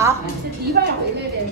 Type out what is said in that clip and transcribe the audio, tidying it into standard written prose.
好。这迪拜回来的。